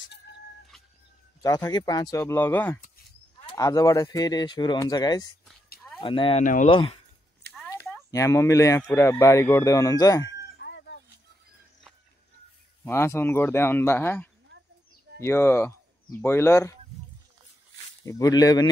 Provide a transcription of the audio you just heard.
चौथा कि पाँचौँ ब्लग हो। आजबाट फेरि सुरु हुन्छ गाइस नयाँ नौलो। यहाँ मम्मीले यहाँ पुरा बारी गोड्दै हुनुहुन्छ, उहाँसम्म गोड्दै आउनु भएको। यो बोइलर, यो बुढीले पनि।